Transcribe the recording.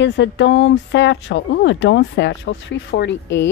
Is a dome satchel. Ooh, a dome satchel, $348.